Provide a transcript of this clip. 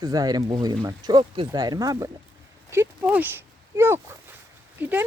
Kızarım bu huyuma. Çok kızarım ha böyle. Git boş. Yok. Gidemiyorum.